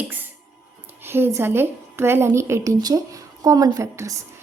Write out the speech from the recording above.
6. हे झाले 12 आणि 18चे कॉमन फॅक्टर्स.